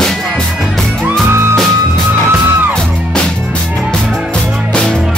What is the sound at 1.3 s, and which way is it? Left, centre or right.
Music, right.